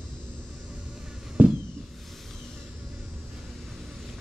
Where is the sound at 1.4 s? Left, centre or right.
Right.